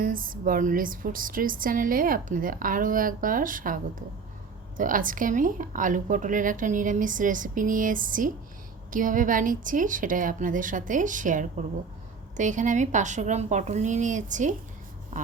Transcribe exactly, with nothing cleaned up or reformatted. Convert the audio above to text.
বর্ণালীস food street চ্যানেলে আপনাদের আরও একবার স্বাগত। তো আজকে আমি আলু পটলের একটা নিরামিষ রেসিপি নিয়ে এসেছি। কীভাবে বানিয়েছি সেটাই আপনাদের সাথে শেয়ার করব। তো এখানে আমি পাঁচশো গ্রাম পটল নিয়ে নিয়েছি।